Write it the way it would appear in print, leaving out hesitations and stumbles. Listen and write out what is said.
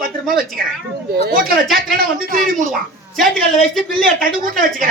பத்திரமா வச்சுக்கிறேன். வீட்டுல வச்சா திருடன் வந்து திருடி மூடுவான். சேட்டுக்கல்ல வச்சு பில்லு எடுத்தாந்து வீட்டுல வச்சுக்கிறேன்.